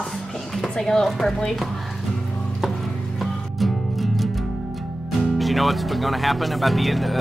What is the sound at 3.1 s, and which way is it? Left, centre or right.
Music, centre.